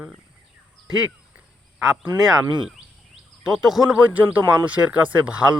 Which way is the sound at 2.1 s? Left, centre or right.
Centre.